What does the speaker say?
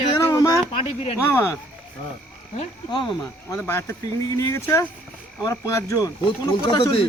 জানো মামা, মামা, ও মামা, আমাদের বাড়িতে পিকনিক নিয়ে গেছে, আমরা পাঁচজন, কোনো কথা চলবে।